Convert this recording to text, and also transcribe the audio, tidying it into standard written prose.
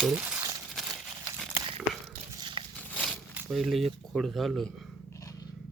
करू. पहिले एक खोड झालं.